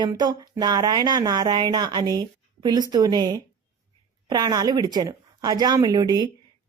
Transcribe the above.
నారాయణ నారాయణ అని పిలుస్తూనే ప్రాణాలు విడిచెను. అజామిళుడి.